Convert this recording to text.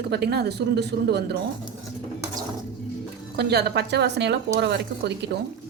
பார்த்திங்கன்னா அது சுருண்டு சுருண்டு வந்துடும். கொஞ்சம் அந்த பச்சை வாசனையெல்லாம் போகிற வரைக்கும் கொதிக்கட்டும்.